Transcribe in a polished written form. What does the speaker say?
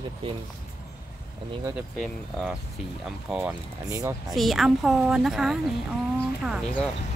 จะเป็น อันนี้ก็จะเป็นสีอัมพร อันนี้ก็ขาย สีอัมพรนะคะ ใช่ครับ นี่อ๋อค่ะ อันนี้ก็